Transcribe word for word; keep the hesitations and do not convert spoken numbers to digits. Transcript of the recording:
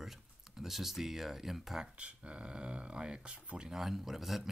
And this is the uh, Impact uh, I X forty-nine, whatever that means.